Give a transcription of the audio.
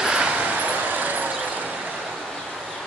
(no speech)